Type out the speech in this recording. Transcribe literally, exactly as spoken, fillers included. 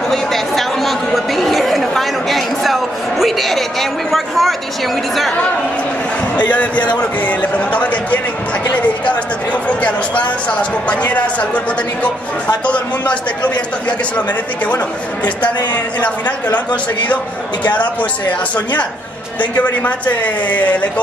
Believe that Salamanca would be here in the final game. So we did it, and we worked hard this year, and we deserve it. Ella decía, bueno, que le preguntaba que a quién, a quién le dedicaba este triunfo, que a los fans, a las compañeras, al cuerpo técnico, a todo el mundo, a este club y a esta ciudad que se lo merece y que, bueno, que están en, en la final, que lo han conseguido y que ahora pues eh, a soñar. Thank you very much, eh,.